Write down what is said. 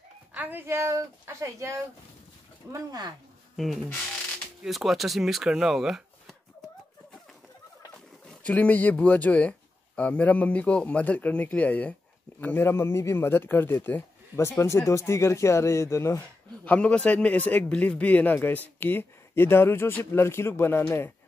आगे जाओ, आसाई जाओ, मन गा। इसको अच्छा से मिक्स करना होगा। एक्चुअली में ये बुआ जो है, मेरा मम्मी को मदद करने के लिए आई है। मेरा मम्मी भी मदद कर देते हैं। बचपन से दोस्ती करके आ रहे हैं दोनों। हम लोग का साइड में ऐसा एक बिलीफ भी है ना गाइस कि ये दारू जो सिर्फ लड़की लोग बनाना है।